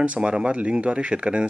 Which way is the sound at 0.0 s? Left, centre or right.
Right.